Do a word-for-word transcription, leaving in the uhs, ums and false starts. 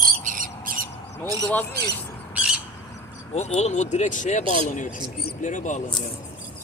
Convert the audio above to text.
Ne oldu, vaz mı geçtin? O, oğlum o direkt şeye bağlanıyor çünkü iplere bağlanıyor.